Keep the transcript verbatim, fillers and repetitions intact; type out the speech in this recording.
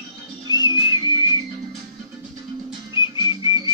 (no speech)